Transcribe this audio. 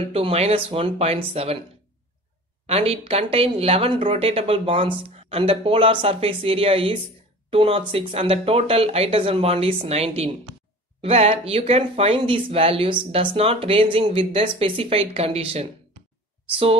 To minus 1.7, and it contains 11 rotatable bonds and the polar surface area is 206 and the total hydrogen bond is 19. Where you can find these values does not ranging with the specified condition. So